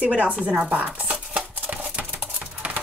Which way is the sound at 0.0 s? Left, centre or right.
Right.